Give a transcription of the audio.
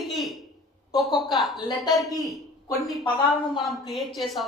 ఒక్కొక్క లెటర్కి కొన్ని పదాలను మనం క్రియేట్ చేసాం.